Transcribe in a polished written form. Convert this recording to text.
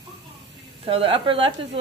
So the upper left is a